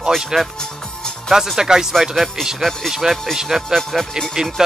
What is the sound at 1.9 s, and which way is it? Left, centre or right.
Speech, centre.